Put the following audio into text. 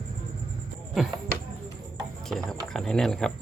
โอเคครับขันให้แน่นครับ